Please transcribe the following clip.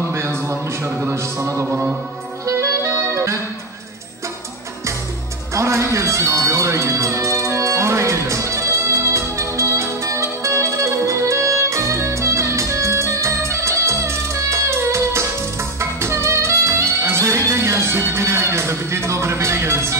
Beyazlanmış arkadaş sana da bana. Oraya gelsin abi, oraya geliyor. Oraya geliyor. Özellikle gelsin bütün herkese, bütün Dobremine gelsin.